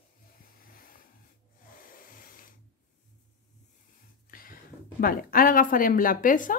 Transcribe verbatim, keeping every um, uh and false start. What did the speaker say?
Vale, ara agafarem la peça.